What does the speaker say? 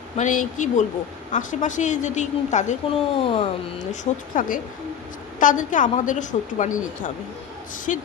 মানে কি বলবো, আশেপাশে যদি তাদের কোনো শত্রু থাকে, তাদেরকে আমাদেরও শত্রু বানিয়ে নিতে হবে। সে।